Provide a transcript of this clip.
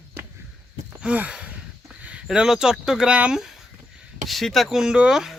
এটা হলো চট্টগ্রাম সীতাকুণ্ড।